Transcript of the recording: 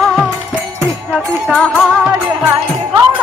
Krishna Krishna, Hare Hare.